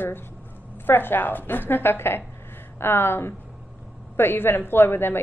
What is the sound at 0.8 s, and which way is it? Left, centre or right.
A woman's voice, left.